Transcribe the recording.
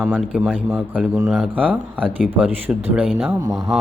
నామానికి మహిమ కలుగునాక. అతి పరిశుద్ధుడైన మహా.